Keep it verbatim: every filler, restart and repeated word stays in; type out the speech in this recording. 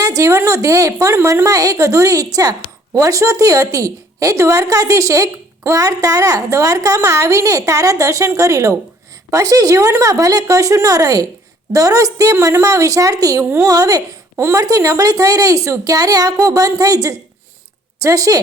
જીવનનો ધ્યેય, પણ મનમાં એક અધૂરી ઈચ્છા વર્ષોથી હતી. હે દ્વારકાધીશ, એક વાર તારા દ્વારકામાં આવીને તારા દર્શન કરી લઉં, પછી જીવનમાં ભલે કશું ન રહે. દરરોજ તે મનમાં વિચારતી, હું હવે ઉંમરથી નબળી થઈ રહી છું, ક્યારે આંખો બંધ થઈ જશે.